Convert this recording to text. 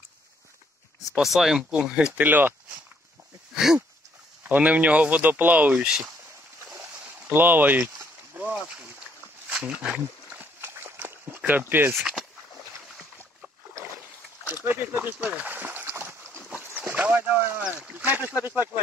Спасаємо кумові теля. Вони в нього водоплаваючі. Плавають. Капець. Пішли, пішли, пішли. Давай, давай, давай. Пішли, пішли, пішли, пішли.